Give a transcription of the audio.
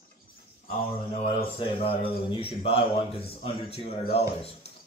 I don't really know what else to say about it other than you should buy one because it's under $200.